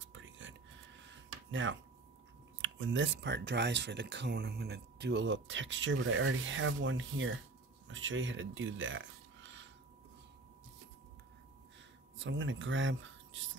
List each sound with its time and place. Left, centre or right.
0.0 s a sound: right
2.6 s speech: right
12.2 s speech: right